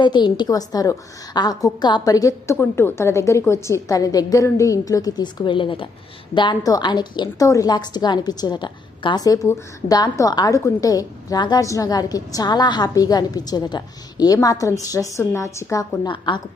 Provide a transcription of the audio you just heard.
ఎప్పుడైతే ఇంటికి వస్తారో ఆ కుక్క పరిగెత్తుకుంటూ తన దగ్గరికి వచ్చి తన దగ్గరుండి ఇంట్లోకి తీసుకువెళ్ళేదట. దాంతో ఆయనకి ఎంతో రిలాక్స్డ్గా అనిపించేదట. కాసేపు దాంతో ఆడుకుంటే నాగార్జున గారికి చాలా హ్యాపీగా అనిపించేదట. ఏమాత్రం స్ట్రెస్ ఉన్నా చికాకున్నా ఆ కుక్క.